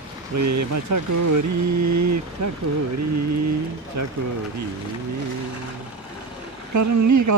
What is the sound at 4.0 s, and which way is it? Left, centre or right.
Speech, right.